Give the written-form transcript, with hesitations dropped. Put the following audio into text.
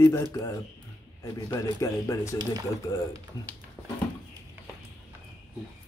Back up. Everybody got it, better.